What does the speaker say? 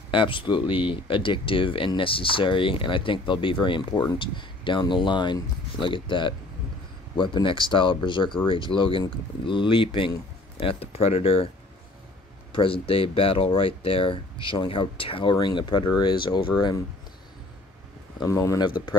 Absolutely addictive and necessary, and I think they'll be very important down the line. Look at that. Weapon X style Berserker Rage Logan leaping at the Predator. Present day battle right there, showing how towering the Predator is over him. A moment of the